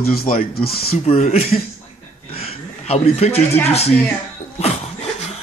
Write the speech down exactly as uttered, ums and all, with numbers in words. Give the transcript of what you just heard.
Just like just super. How many pictures did you see?